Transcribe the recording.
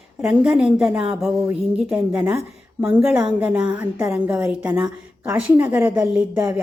ರಂಗನೆಂದನ ಭವವು ಹಿಂಗಿತೆಂದನ ಮಂಗಳಾಂಗನ ಅಂತರಂಗವರಿತನ. ಕಾಶಿನಗರದಲ್ಲಿದ್ದ.